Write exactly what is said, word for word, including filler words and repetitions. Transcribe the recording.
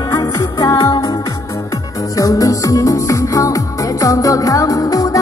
爱祈祷，求你行行好，别装作看不到。